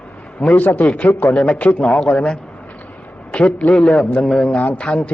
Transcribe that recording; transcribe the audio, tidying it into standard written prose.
มีสติคิดก่อนได้ไหมคิดหนอก่อนได้ไหม คิดริเริ่มดำเนินงานทันที